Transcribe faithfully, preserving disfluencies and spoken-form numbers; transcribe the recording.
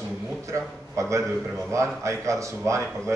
Unutra pa gledaju prema van, a i kada su vani pa gledaju.